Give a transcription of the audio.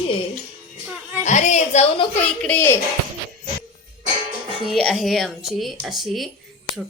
अरे जाऊ नको इकडे. ही आहे आमची अशी छोटी.